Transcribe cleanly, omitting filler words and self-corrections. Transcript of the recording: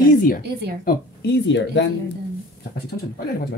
Easier. Easier. Easier than. Easier than. 자, 다시 천천히 빨리 하려고 하지.